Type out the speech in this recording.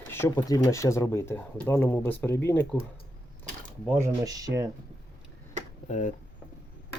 Що потрібно ще зробити? В даному безперебійнику бажано ще.